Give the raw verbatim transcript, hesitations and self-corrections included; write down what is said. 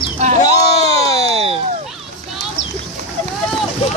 Rồi.